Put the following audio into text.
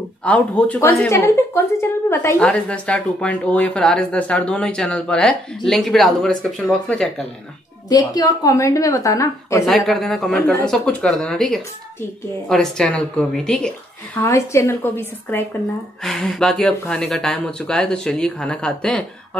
Out हो चुका है। कौन से चैनल पे, कौन से चैनल पे बताइए? RS the star 2.0 या फिर RS the star, दोनों ही चैनल पर है। लिंक भी डाल दूंगा डिस्क्रिप्शन बॉक्स में, चेक कर लेना, देख के और कमेंट में बताना, और लाइक कर देना, कमेंट कर देना, सब कुछ कर देना, ठीक है? ठीक है। और इस चैनल को भी, ठीक है? हाँ, इस चैनल को भी सब्सक्राइब करना। बाकी अब खाने का टाइम हो चुका है, तो चलिए खाना खाते हैं। और।